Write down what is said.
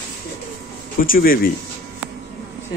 Puchu baby.